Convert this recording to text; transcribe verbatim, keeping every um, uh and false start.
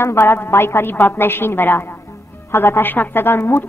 Վարած պայքարի պատնեշին վրա, հակադաշնակցական մութ։